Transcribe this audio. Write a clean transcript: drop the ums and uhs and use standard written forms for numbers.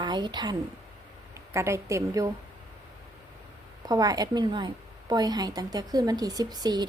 ายท่านก็ได้เต็มอยู่ เพราะว่าแอดมินน้อยปล่อยให้ตั้งแต่คืนวันที่ 14